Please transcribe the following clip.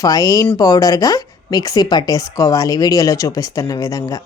Fine పౌడర్గా mixie పట్టేసుకోవాలి వీడియోలో చూపిస్తున్న విధంగా.